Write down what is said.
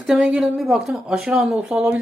Sisteme girdim, bir baktım aşırı randevusu alabilir.